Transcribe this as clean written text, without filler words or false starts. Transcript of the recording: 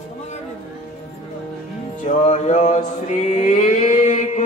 Joy Shri.